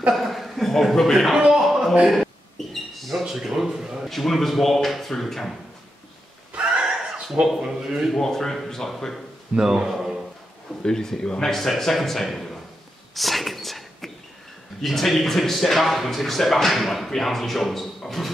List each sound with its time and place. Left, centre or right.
0.1 s speech: centre
1.3 s a sound: centre
4.1 s speech: centre
7.6 s a man's voice: right
8.1 s speech: centre
9.6 s a man's voice: centre
10.8 s speech: centre
11.5 s speech: centre
13.1 s a sound: centre
14.8 s speech: centre